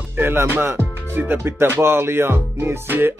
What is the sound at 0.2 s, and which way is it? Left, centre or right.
Speech, right.